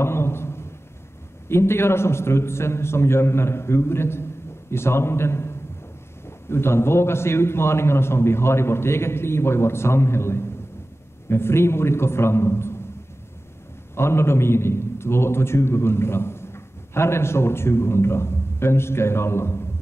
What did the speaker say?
Framåt. Inte göra som strutsen som gömmer huvudet i sanden, utan våga se utmaningarna som vi har i vårt eget liv och i vårt samhälle. Men frimodigt gå framåt. Anno Domini 2000, Herrens år 2000, önskar er alla.